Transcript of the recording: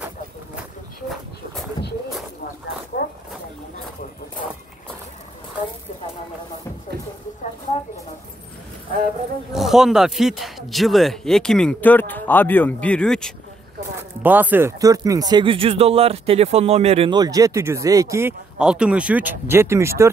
Honda Fit, жылы 2004, объем 1.3, баасы 4800 доллар, телефон номери 0702 63 74.